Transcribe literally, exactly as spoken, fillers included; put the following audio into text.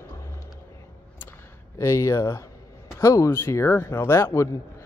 A uh, hose here. Now that would